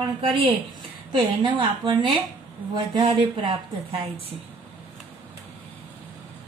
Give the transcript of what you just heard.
કરીએ તો એનું આપણને વધારે પ્રાપ્ત થાય છે.